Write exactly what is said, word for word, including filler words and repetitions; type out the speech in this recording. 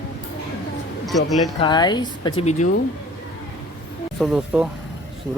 Chocolate ખાઈશ, પછી બીજું? તો દોસ્તો.